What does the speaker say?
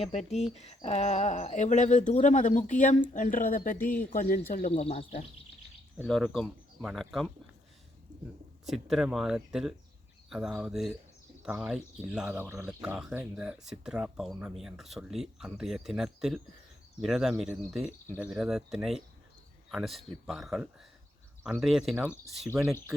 பற்றி எவ்வளவு தூரம் அது முக்கியம் என்றதை பற்றி கொஞ்சம் சொல்லுங்க மாஸ்டர். எல்லோருக்கும் வணக்கம். சித்திரை மாதத்தில், அதாவது தாய் இல்லாதவர்களுக்காக இந்த சித்ரா பௌர்ணமி என்று சொல்லி அன்றைய தினத்தில் விரதமிருந்து இந்த விரதத்தினை அனுஷ்டிப்பார்கள். அன்றைய தினம் சிவனுக்கு.